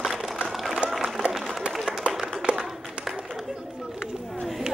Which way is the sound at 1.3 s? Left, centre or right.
Centre.